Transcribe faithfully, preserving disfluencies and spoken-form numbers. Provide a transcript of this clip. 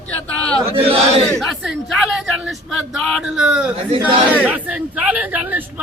ఐక్యత నశించాలి. జర్నలిస్ట్ పై దాడులు నశించాలి. జర్నలిస్ట్.